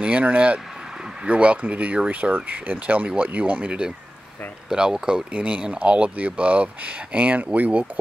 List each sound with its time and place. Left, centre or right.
0.0 s speech: right
4.7 s speech: right